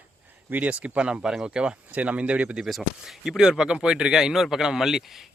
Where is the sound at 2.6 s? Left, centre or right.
Centre.